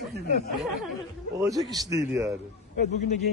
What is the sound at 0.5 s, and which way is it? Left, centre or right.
A man's voice, centre.